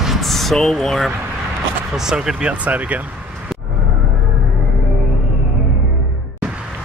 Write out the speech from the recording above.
It's so warm. Feels so good to be outside again.